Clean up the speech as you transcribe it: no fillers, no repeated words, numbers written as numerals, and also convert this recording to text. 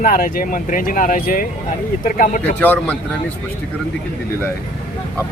नाराजी आहे, मंत्र्यांची नाराजी आहे आणि इतर कामं. त्याच्यावर मंत्र्यांनी स्पष्टीकरण देखील दिलेलं आहे.